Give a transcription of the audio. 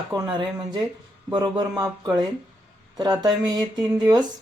दाखवणार आहे, म्हणजे बरोबर माप कळेल. तर आता मी हे 3 दिवस.